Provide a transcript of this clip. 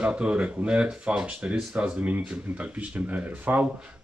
Generator Recunet V400 z wymiennikiem entalpicznym ERV.